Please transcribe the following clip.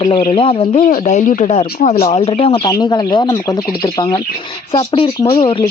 வரும் இல்லையா, அது வந்து டைல்யூட்டடாக இருக்கும். அதில் ஆல்ரெடி அவங்க தண்ணி கலந்து தான் நமக்கு வந்து கொடுத்துருப்பாங்க. ஸோ அப்படி இருக்கும்போது 1.